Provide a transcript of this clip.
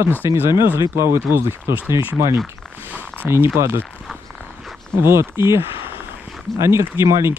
Они замерзли и плавают в воздухе, потому что они очень маленькие. Они не падают. Вот, и они как такие маленькие.